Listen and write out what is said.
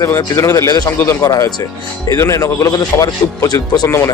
এবং এর পিছনে কিন্তু লেজের সংযোজন করা হয়েছে। এই জন্য এই নৌকাগুলো কিন্তু সবার খুব পছন্দ মনে।